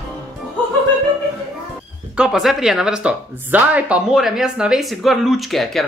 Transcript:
Ko pa zdaj pride na vrsto? Zdaj pa moram jaz navesiti gor lučke, ker